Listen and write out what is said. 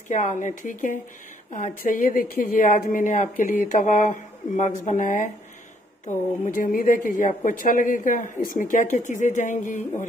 क्या हाल है? ठीक है। अच्छा ये देखिए, ये आज मैंने आपके लिए तवा मग्स बनाया है, तो मुझे उम्मीद है कि ये आपको अच्छा लगेगा। इसमें क्या क्या चीज़ें जाएंगी और।